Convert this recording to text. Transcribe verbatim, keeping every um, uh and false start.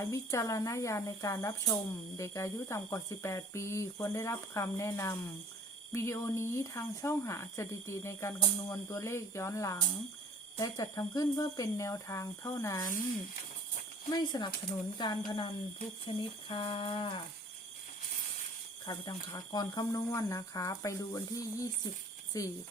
วิจารณญาณในการรับชม เด็กอายุต่ำกว่า สิบแปด ปี ควรได้รับคำแนะนำ วิดีโอนี้ทางช่องหาสถิติในการคำนวณตัวเลขย้อนหลัง และจัดทำขึ้นเพื่อเป็นแนวทางเท่านั้น ไม่สนับสนุนการพนันทุกชนิดค่ะ ค่ะพี่น้องคะก่อนคำนวณนะคะ ไปดูวันที่ ยี่สิบสี่